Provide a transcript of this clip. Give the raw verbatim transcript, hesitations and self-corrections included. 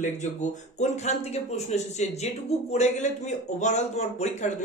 উল্লেখযোগ্য, কোনখান থেকে প্রশ্ন এসেছে, যেটুকু করে গেলে তুমি ওভারঅল তোমার পরীক্ষাটা তুমি।